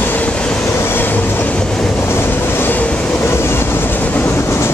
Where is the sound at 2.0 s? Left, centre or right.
Left.